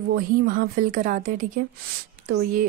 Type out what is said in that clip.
वही वहाँ फिल कराते हैं, ठीक है। तो ये।